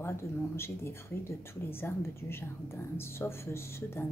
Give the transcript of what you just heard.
De manger des fruits de tous les arbres du jardin, sauf ceux d'un